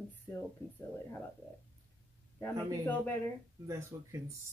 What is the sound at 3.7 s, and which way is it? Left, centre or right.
Cough, centre.